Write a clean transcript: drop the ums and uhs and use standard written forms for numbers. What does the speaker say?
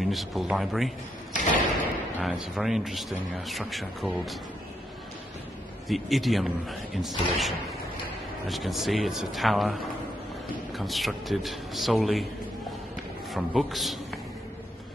Municipal Library. And it's a very interesting structure called the Ideum installation. As you can see, it's a tower constructed solely from books.